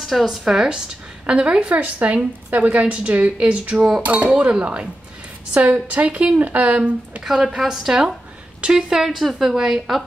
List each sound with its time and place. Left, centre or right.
0.0 s a woman's voice: centre
1.2 s a woman's voice: right
7.2 s a woman's voice: centre